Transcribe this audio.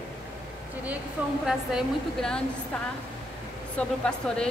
Diria que foi um prazer muito grande estar sob o pastoreio.